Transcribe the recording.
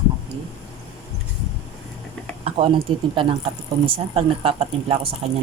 Okay. Ako ang nagtitimpla ng kape ko minsan pag nagpapatimpla ako sa kanya.